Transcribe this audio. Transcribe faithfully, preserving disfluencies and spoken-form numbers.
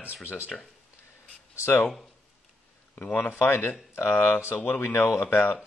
This resistor. So we want to find it. Uh, so what do we know about